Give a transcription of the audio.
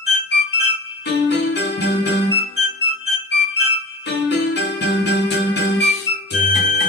(no speech)